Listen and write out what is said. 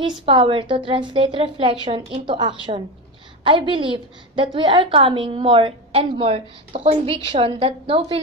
His power to translate reflection into action. I believe that we are coming more and more to conviction that no